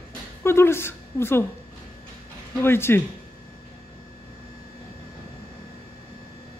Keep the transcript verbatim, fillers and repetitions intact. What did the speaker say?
어, 놀랐어. 무서워. 뭐가 있지?